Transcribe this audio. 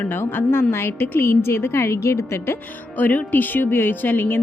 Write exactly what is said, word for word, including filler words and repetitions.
ഉണ്ടാവും. അത് നന്നായിട്ട് ക്ലീൻ ചെയ്ത് കഴുകിയെടുത്തിട്ട് ഒരു ടിഷ്യൂ ഉപയോഗിച്ചോ അല്ലെങ്കിൽ.